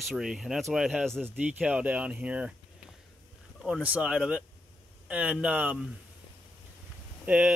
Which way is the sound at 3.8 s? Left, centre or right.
Centre.